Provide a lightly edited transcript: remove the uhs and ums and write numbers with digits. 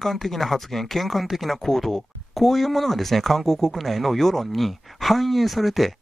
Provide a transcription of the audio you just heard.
観的な発言、嫌韓的な行動、こういうものがですね、韓国国内の世論に反映されて、